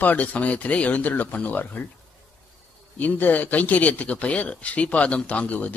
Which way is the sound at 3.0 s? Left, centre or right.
Left.